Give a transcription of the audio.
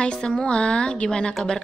Hai semua, gimana kabar?